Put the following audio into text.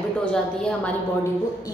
हो जाती है, हमारी बॉडी को।